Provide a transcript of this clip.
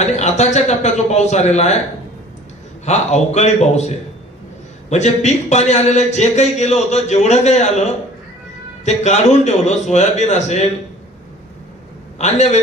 आणि आताच्या टप्प्यात जो पाऊस आलेला आहे हा अवकाळी पाऊस आहे. म्हणजे पीक पाणी आलेलं आहे, जे काही गेलं होतं, जेवढं काही आलं ते काढून ठेवलं. सोयाबीन असेल, अन्य.